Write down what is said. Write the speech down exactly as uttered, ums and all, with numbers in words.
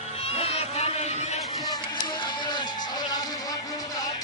Peter Fabian, ich bin echt hier. Aber nach wie vor.